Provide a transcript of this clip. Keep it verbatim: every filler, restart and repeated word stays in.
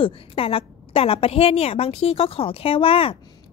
แต่ละแต่ละประเทศเนี่ยบางที่ก็ขอแค่ว่า